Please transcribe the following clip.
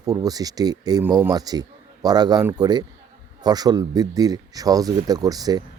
পূর্ব সৃষ্টি এই মৌমাছি পরাগায়ন করে ফসল বৃদ্ধির সহযোগিতা করছে।